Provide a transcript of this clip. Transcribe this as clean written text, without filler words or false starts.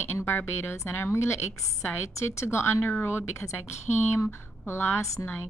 In Barbados, and I'm really excited to go on the road because I came last night.